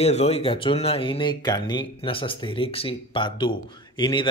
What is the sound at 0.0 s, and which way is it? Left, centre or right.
Speech, left.